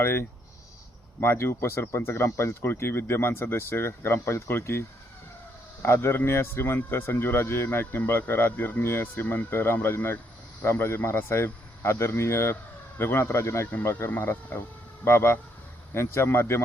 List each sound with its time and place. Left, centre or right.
0.0 s speech: left
13.8 s speech: left